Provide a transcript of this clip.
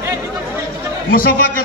Mustafa.